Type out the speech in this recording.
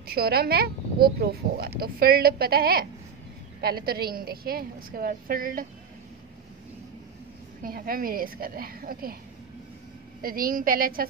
Theorem है वो proof होगा। तो फील्ड पता है, पहले तो रिंग देखिए, उसके बाद फील्ड, यहाँ पे हम इरेज कर रहे हैं। ओके, रिंग पहले अच्छा।